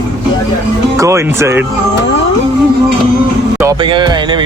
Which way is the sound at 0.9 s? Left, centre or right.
Centre.